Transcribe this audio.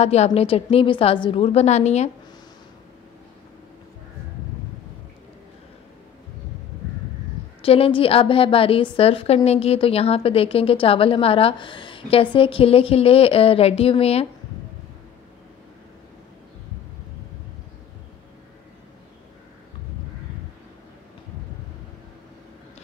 आपने चटनी भी साथ ज़रूर बनानी है। चलें जी, अब है बारी सर्व करने की। तो यहाँ पे देखें कि चावल हमारा कैसे खिले खिले रेडी हुए हैं।